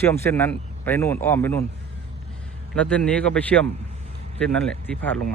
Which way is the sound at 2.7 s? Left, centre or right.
Centre.